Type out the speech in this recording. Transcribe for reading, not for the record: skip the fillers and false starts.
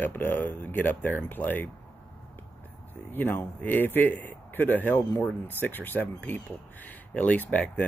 Able to get up there and play. You know, if it could have held more than 6 or 7 people, at least back then.